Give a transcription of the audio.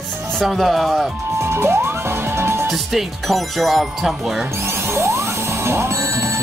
Some of the distinct culture of Tumblr.